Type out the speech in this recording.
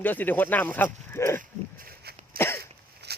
เดี๋ยวสิได้หดน้ำครับ